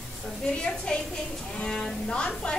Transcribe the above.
But videotaping and non-flash.